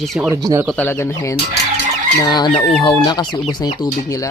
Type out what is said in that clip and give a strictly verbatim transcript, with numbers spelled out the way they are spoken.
Is yung original ko talaga na hen na nauhaw na kasi ubos na yung tubig nila.